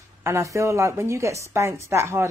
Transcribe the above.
And I feel like when you get spanked that hard